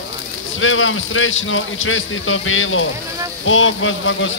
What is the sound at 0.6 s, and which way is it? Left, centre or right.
A man's voice, left.